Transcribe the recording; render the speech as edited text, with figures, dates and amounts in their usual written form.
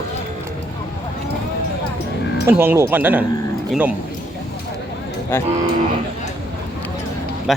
มันห่วงลูกมันนั่นน่ะอีนม ไป